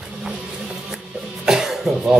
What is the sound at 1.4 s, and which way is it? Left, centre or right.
Cough, centre.